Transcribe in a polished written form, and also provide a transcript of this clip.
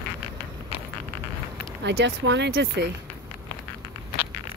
I just wanted to see.